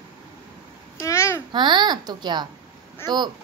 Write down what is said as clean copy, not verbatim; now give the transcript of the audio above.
हाँ तो क्या तो।